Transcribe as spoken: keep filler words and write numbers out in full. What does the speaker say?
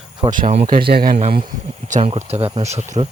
ফর্সা অমুকের জায়গায় নাম উচ্চারণ করতে হবে আপনার শত্রুর।